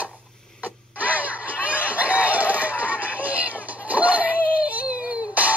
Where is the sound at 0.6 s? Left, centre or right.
Right.